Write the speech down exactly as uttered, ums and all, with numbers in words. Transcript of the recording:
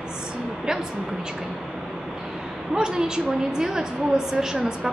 С, прям с луковичкой. Можно ничего не делать, волос совершенно спокойно.